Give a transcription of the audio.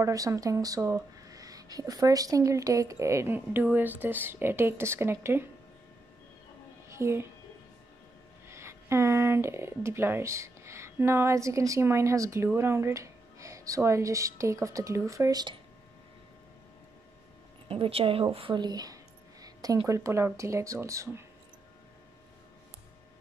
Or something. So first thing you'll do is this, take this connector here and the pliers. Now as you can see, mine has glue around it, so I'll just take off the glue first, which I hopefully think will pull out the legs also.